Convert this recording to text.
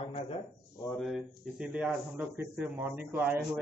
ना जाए। और इसीलिए आज हम लोग फिर से मॉर्निंग को आए हुए।